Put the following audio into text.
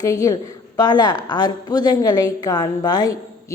வாழ்க்கையில் பல அற்புதங்களை காண்பாய்.